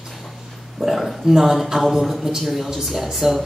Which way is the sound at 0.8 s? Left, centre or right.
Centre.